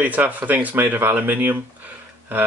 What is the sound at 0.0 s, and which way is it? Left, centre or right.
Speech, right.